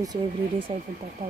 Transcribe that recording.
So everyday sa Eiffel Tower.